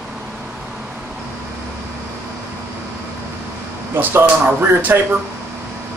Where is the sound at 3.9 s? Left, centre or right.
Right.